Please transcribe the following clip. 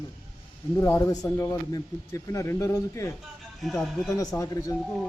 ఉండూరు ఆర్యవైశ్య సంఘం వాళ్ళు మేము చెప్పిన రెండో రోజుకే ఇంత అద్భుతంగా సహకరించేందుకు.